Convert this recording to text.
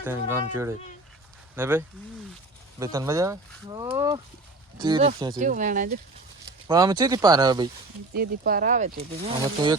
ગામ ચડે ને ભાઈ. બે તને મજા આવે? ઓ. ચી રીતે છે? કેવું વેણા જો. પણ આમ ચેથી પાર આવે ભાઈ? તેથી પાર આવે તે. આમાં તું.